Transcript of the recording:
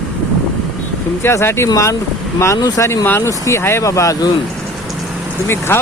तुमच्यासाठी माणूस आणि माणुसकी आहे बाबा अजून. तुम्ही खा.